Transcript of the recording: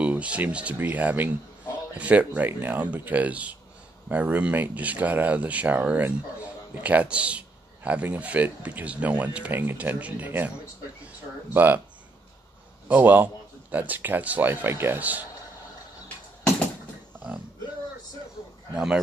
Who seems to be having a fit right now because my roommate just got out of the shower and the cat's having a fit because no one's paying attention to him. But, oh well, that's a cat's life, I guess. Now my